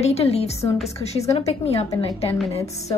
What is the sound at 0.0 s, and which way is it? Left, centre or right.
A woman's voice, left.